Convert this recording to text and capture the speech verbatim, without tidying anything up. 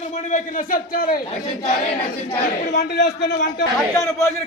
మొండి వైఖరి నశించాలి. ఇప్పుడు వంట చేస్తున్న వంట మధ్యాహ్న భోజన.